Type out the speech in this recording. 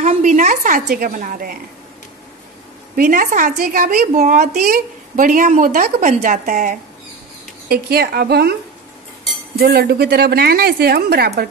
हम बिना सांचे का बना रहे हैं। बिना सांचे का भी बहुत ही बढ़िया मोदक बन जाता है। देखिए अब हम जो लड्डू की तरह बनाए ना, इसे हम बराबर।